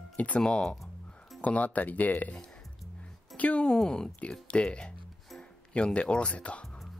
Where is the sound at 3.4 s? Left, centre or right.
Left.